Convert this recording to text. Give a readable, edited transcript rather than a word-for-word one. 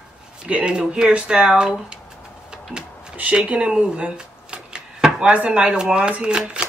Getting a new hairstyle, shaking and moving. Why is the Knight of Wands here?